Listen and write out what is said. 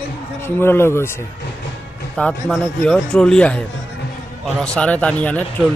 সিমূৰলৈ গৈছে। তাত মানে কি হয়, ট্ৰলি আহে, ৰচাৰে টানি আনে ট্ৰলি।